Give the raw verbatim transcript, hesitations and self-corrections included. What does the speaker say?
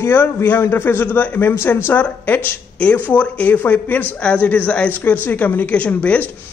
Here we have interfaced to the M M sensor H, A four, A five pins as it is I square C communication based.